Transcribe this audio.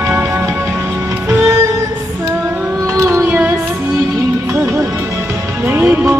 分手也是緣分，你。